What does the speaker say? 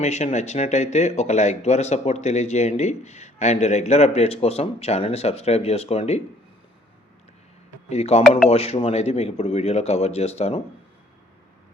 Information నచ్చినట్టయితే ఒక like ద్వారా సపోర్ట్ తెలియజేయండి. And regular updates కోసం ఛానల్ని సబ్స్క్రైబ్ చేసుకోండి. ఇది కామన్ వాష్రూమ్ అనేది మీకు ఇప్పుడు వీడియోలో కవర్ చేస్తాను.